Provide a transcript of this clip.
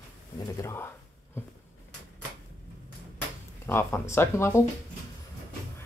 I'm gonna get off on the second level.